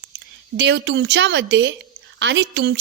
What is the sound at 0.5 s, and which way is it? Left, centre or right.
A woman's voice, right.